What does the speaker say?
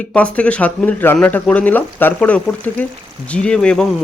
5 থেকে 7 মিনিট রান্নাটা করে নিলাম। তারপরে ওপর থেকে জিরে এবং